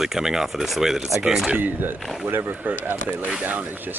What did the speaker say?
Coming off of this the way that it's supposed to. I guarantee you that whatever app they lay down is just